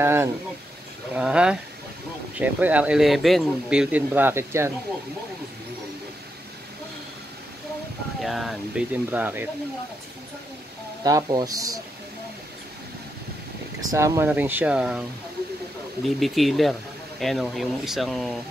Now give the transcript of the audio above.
Yan. Aha. Siyempre R11, built-in bracket yan. Yan, built-in bracket. Tapos, kasama na rin siyang DB killer. Ayan o, yung isang